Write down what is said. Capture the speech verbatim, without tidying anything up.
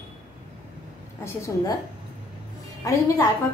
असे सुंदर. आणि तुम्ही जायफळ.